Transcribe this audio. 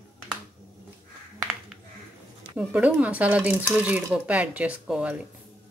ఇప్పుడు మసాలా దినుసులు, జీడిపప్పు యాడ్ చేసుకోవాలి.